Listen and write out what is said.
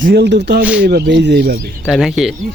জিওল ধরতে হবে এইভাবে, এই যে এইভাবে। তাই নাকি?